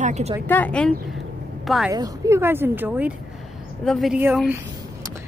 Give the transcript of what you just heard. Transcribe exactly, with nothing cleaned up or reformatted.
Package like that, and bye. I hope you guys enjoyed the video.